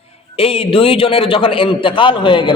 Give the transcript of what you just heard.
এই দুইজনের যখন ইন্তেকাল হয়ে গেল।